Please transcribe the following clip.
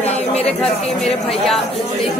मेरे घर के मेरे भैया उन्होंने।